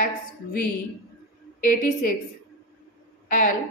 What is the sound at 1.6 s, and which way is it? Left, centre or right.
Speech, left.